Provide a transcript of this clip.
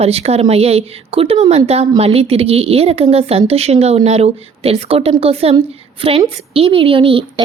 పరిష్కారం అయ్యాయి, కుటుంబం అంతా మళ్ళీ తిరిగి ఏ రకంగా సంతోషంగా ఉన్నారు తెలుసుకోవటం కోసం ఫ్రెండ్స్ ఈ వీడియోని.